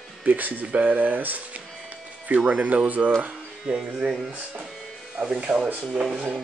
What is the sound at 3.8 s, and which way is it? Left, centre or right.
Speech, centre.